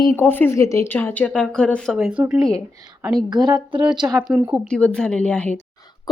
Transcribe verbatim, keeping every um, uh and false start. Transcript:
मी कॉफीच घेते. चहाची आता खरंच सवय सुटली आहे आणि घरात तर चहा पिऊन खूप दिवस झालेले आहेत.